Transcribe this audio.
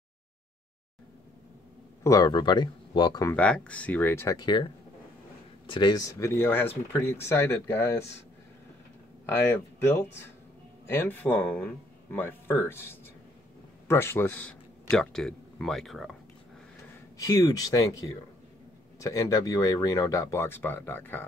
Hello everybody, welcome back, C-Ray Tech here. Today's video has me pretty excited, guys. I have built and flown my first brushless ducted micro. Huge thank you to nwareno.blogspot.com.